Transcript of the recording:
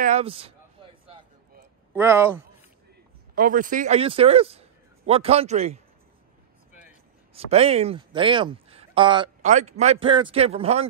Cavs. Well, overseas. Are you serious? What country? Spain. Spain. Damn. My parents came from Hungary.